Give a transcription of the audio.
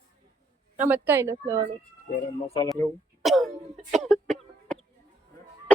આમાં તો કાંઈ નથી લેવાનું. ગરમ મસાલા એવું.